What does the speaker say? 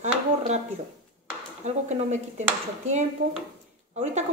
Algo rápido, algo que no me quite mucho tiempo. Ahorita.